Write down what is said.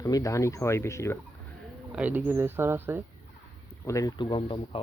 আমি ধানই খাওয়াই বেশিরভাগ। আর এদিকে রেসার আছে, ওদের একটু গম টম খাওয়া।